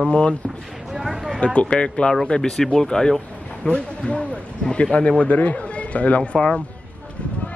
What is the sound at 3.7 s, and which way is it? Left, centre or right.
A man's voice, left.